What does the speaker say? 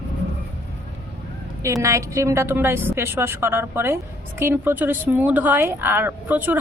এই নাইট ক্রিমটা তোমরা ফেস ওয়াশ করার পরে স্কিন প্রচুর স্মুথ হয় আর প্রচুর।